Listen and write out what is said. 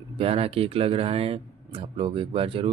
प्यारा केक लग रहा है। आप लोग एक बार ज़रूर।